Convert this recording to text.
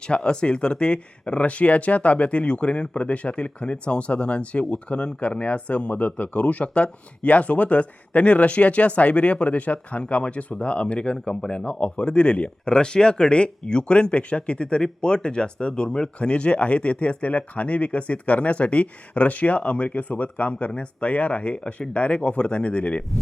इच्छा असेल तर ते रशियाच्या ताब्यातील युक्रेनियन प्रदेशातील खनिज संसाधनांचे उत्खनन करण्यास मदत करू शकतात. यासोबतच त्यांनी रशियाच्या सायबेरिया प्रदेशात खाणकामाची सुद्धा अमेरिकन कंपन्यांना ऑफर दिलेली आहे. रशियाकडे युक्रेनपेक्षा कितीतरी पट जास्त दुर्मिळ खनिजे आहेत. येथे असलेल्या खाणी विकसित करण्यासाठी रशिया अमेरिकेसोबत काम करण्यास तयार आहे, अशी डायरेक्ट ऑफर त्यांनी दिलेली आहे.